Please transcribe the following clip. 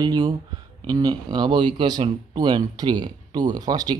In above equation 2 and 3, 2 first.